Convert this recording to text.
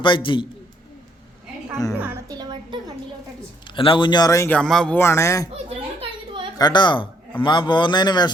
അപ്പച്ചി. കണ്ണ് കാണത്തില്ല, വട്ടം കണ്ണിലോട്ടടിച്ചു. എന്നാ കുഞ്ഞു ഉറങ്ങിക്കോ, അമ്മ പോവാണേ. ഓ, ഇച്ചിരി കൂടെ കഴിഞ്ഞിട്ട് പോയാ. കേട്ടോ, അമ്മ പോകുന്നതിന്.